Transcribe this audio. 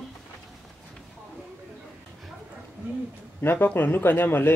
Na hapa kunanuka nyama leo.